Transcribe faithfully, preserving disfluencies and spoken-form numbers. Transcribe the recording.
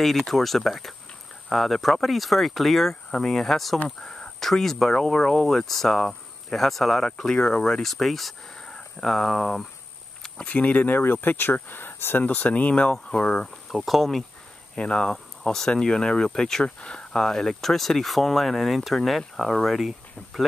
eighty towards the back. Uh, the property is very clear. I mean, it has some trees, but overall it's uh, it has a lot of clear already space. Um, if you need an aerial picture, send us an email or, or call me, and uh, I'll send you an aerial picture. Uh, electricity, phone line, and internet are already in place.